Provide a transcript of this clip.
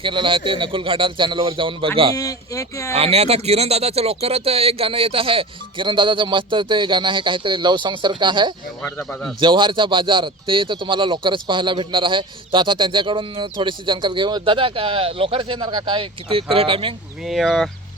केलेलं आहे, ते नकुल घाटाल चॅनलवर जाऊन बघा. आणि एक आणि आता किरण दादाचं लवकरच एक गाणं येत आहे. किरण दादाचं मस्त ते गाणं आहे, काहीतरी लव्ह सॉन्ग सारखं आहे, जव्हारचा बाजार. ते तर तुम्हाला लवकरच पाहायला भेटणार आहे. तर आता त्यांच्याकडून थोडीशी जानकारी घेऊ. दादा, का लवकरच येणार का काय? किती तरी टायमिंग? मी.